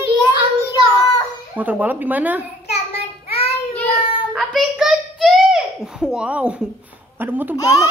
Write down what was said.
Motor balap di mana? Api kecil. Wow, ada motor balap.